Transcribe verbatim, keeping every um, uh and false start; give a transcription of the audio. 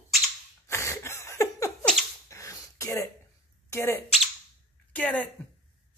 Get it. Get it. Get it.